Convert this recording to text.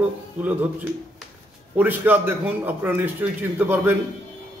তুলে ধরছি। পরিষ্কার দেখুন, আপনারা নিশ্চয়ই চিনতে পারবেন।